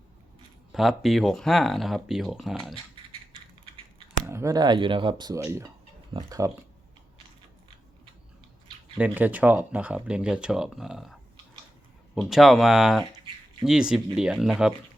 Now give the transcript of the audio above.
พระปี65นะครับ ปี65เนี่ย ก็ได้อยู่นะครับสวยอยู่นะครับ เล่นแค่ชอบนะครับ เล่นแค่ชอบ ผมเช่ามา 20 เหรียญนะครับ